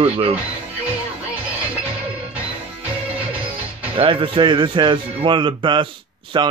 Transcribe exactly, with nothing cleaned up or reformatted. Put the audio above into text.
Loop. I have to say, this has one of the best sound.